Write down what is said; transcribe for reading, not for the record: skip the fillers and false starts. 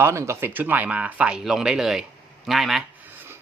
ล้อ1ต่อ10ชุดใหม่มาใส่ลงได้เลย ง่ายไหม